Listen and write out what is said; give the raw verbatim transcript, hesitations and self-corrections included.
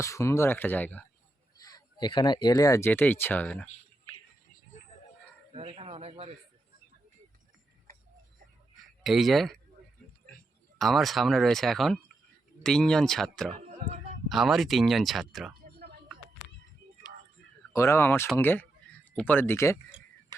সুন্দর একটা জায়গা, এখানে এলে আর যেতে ইচ্ছা হবে না। এই যে আমার সামনে রয়েছে এখন তিনজন ছাত্র, আমারই তিনজন ছাত্র, ওরাও আমার সঙ্গে উপরের দিকে।